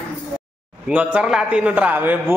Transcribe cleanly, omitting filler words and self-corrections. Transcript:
ఇంకొచ్చారు లేకపోతే ఇన్నుంటారా?